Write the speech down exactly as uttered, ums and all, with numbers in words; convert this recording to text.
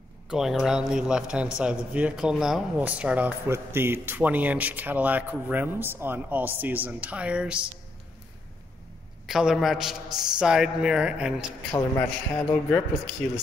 Going around the left-hand side of the vehicle now, we'll start off with the twenty inch Cadillac rims on all-season tires. Color matched side mirror and color matched handle grip with keyless.